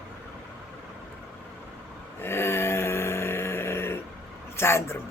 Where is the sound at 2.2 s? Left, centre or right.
Left.